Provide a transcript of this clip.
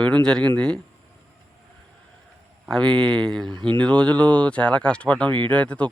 వేయడం జరిగింది. అవి ఇన్ని రోజులు చాలా కష్టపడ్డాం. వీడియో అయితే.